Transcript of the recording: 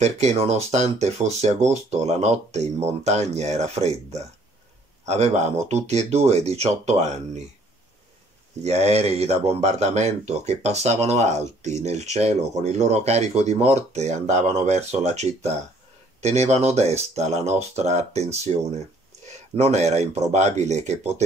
Perché nonostante fosse agosto la notte in montagna era fredda. Avevamo tutti e due 18 anni. Gli aerei da bombardamento che passavano alti nel cielo con il loro carico di morte andavano verso la città. Tenevano desta la nostra attenzione. Non era improbabile che potessero